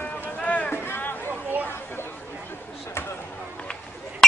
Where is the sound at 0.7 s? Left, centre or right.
Left.